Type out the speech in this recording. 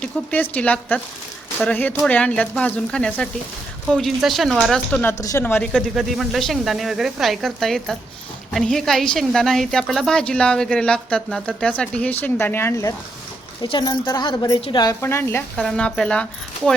खूप टेस्टी लागतात. तर हे थोडे आणल्यात भाजून खाण्यासाठी. फौजींचा शनिवार असतो ना, तर शनिवारी कधी कधी म्हटलं शेंगदाणे वगैरे फ्राय करता येतात. आणि हे काही शेंगदाणे आहे ते आपल्याला भाजीला वगैरे लागतात ना, तर त्यासाठी हे शेंगदाणे आणल्यात. त्याच्यानंतर हरभऱ्याची डाळ पण आणल्या, कारण आपल्याला पोळ्या.